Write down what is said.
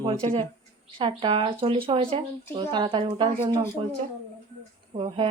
বলছে যে 7:40 হয়েছে, তো তাড়াতাড়ি ওঠার জন্য বলছে। তো হ্যাঁ।